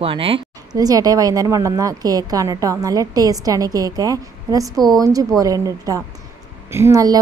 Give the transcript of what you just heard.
ഇത് ചേട്ടായി വൈകുന്നേരം കൊണ്ടുവന്ന കേക്കാണ് കേട്ടോ. നല്ല ടേസ്റ്റാണ് ഈ കേക്ക്. നല്ല സ്പോഞ്ച് പോലെയുണ്ട് കേട്ടോ. നല്ല.